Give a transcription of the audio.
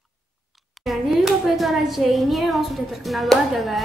Nah, jadi Kopi Toraja ini memang sudah terkenal banget ya guys.